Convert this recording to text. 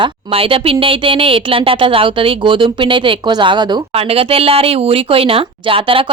మైదా పిండి అయితేనే ఎట్లా అంటే అట్లా సాగుతుంది, గోధుమ పిండి అయితే ఎక్కువ సాగదు. పండుగ తెల్లారి ఊరికోయినా జాతరకు.